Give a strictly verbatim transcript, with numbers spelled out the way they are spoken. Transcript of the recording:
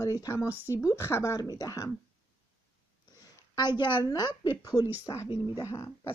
تماسی بود خبر می‌دهم، اگر نه به پلیس تحویل می‌دهم. پس.